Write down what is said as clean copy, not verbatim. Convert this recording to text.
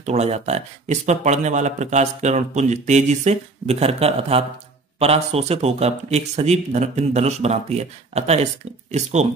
तोड़ा जाता है। इस पर पड़ने वाला प्रकाश किरण पुंज तेजी से बिखरकर अर्थात पराशोषित होकर एक सजीव इंद्रधनुष बनाती है। अतः इसको